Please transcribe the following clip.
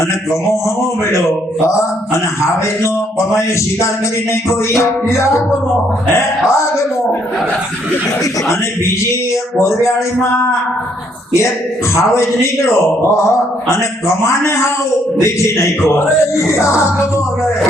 અને કમો હમો મળ્યો. હા. અને હાવેજનો કમાએ શિકાર કરી નાખ્યો ઈ. ઈ આ કમો. હે? આ કમો. અને બીજી એક ગોરવિયાળીમાં એક હાવેજ નીકળ્યો અને કમાને હાવ વીખી નાખ્યો. અરે ઈ આ કમો ગયે.